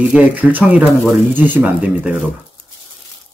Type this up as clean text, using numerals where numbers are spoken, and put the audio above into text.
이게 귤청이라는 거를 잊으시면 안 됩니다, 여러분.